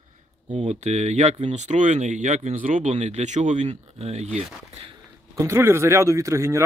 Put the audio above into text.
От, як він устроєний, як він зроблений, для чого він є. Контролер заряду вітрогенератора.